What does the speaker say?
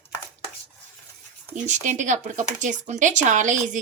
ఇన్స్టెంట్గా అప్పటికప్పుడు చేసుకుంటే చాలా ఈజీ.